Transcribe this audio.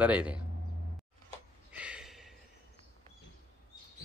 따라야 돼요.